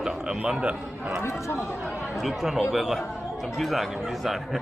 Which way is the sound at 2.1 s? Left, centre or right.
Centre.